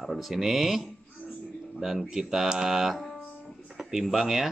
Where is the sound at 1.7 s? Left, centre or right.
Centre.